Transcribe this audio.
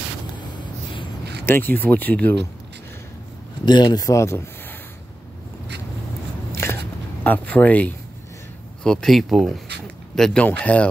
Thank you for what you do. Dear Heavenly Father, I pray for people that don't have.